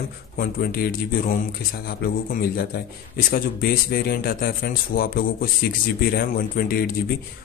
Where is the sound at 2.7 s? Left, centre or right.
Left.